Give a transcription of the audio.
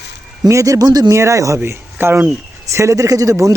মেয়েদের বন্ধু মেয়েরাই হবে, কারণ ছেলেদেরকে যদি বন্ধু।